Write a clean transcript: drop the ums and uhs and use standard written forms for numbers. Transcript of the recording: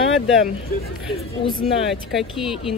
Надо узнать, какие